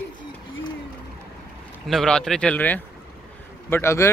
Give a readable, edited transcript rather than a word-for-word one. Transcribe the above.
नवरात्रे चल रहे हैं, बट अगर।